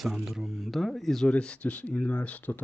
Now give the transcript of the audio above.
Sendromunda izolesitus inversus.